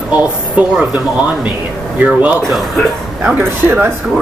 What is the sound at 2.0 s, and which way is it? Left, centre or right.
Speech, centre.